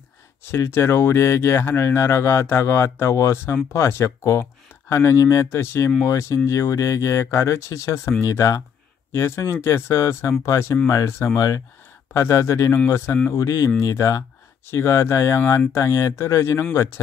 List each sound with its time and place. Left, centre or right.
0.4 s speech: left
12.1 s speech: left
13.3 s speech: left